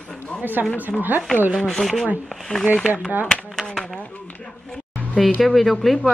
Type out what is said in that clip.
Nó xăm xăm hết người luôn rồi cô chú ơi. Ghê chưa? Đó, bye bye rồi đó. Thì cái video clip.